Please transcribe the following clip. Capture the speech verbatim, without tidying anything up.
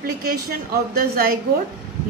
Replication of the zygote.